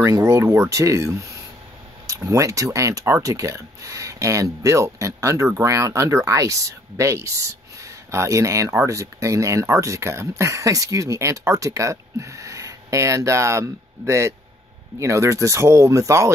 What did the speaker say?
During World War II, went to Antarctica and built an underground, under ice base in Antarctica, excuse me, Antarctica, and that, you know, there's this whole mythology.